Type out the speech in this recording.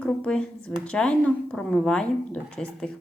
Крупи, звичайно, промиваємо до чистих.